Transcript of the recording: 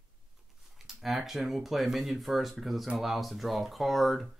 Action, we'll play a minion first because it's going to allow us to draw a card.